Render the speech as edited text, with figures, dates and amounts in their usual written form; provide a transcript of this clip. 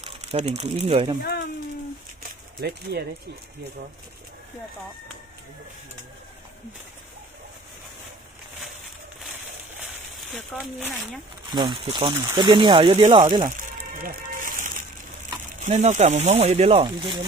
Gia đình cũng ít người thôi mà. Lấy thìa đấy chị, thìa có. Thìa có. Thìa con như thế này nhá. Vâng, thìa con này. Cái điên đi hả, đĩa lò thế là. Nên nó cả một món ngoài đĩa lò.